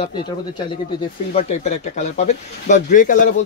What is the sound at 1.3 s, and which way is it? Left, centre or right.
Speech, left.